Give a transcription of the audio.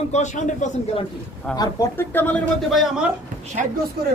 কস 100% guarantee. আর প্রত্যেকটা মালের মধ্যে ভাই আমার 60 গজ করে।